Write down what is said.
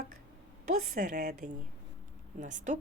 Посередині. Наступний.